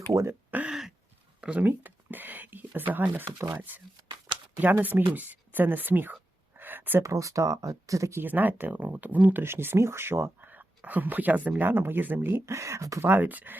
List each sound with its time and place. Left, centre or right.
0.1 s speech: right
0.7 s a sound: centre
1.4 s a sound: centre
1.6 s speech: right
4.8 s speech: right
6.6 s a sound: right
7.0 s speech: right
8.2 s speech: right
9.4 s speech: right
10.5 s speech: right
12.5 s speech: right
13.0 s speech: right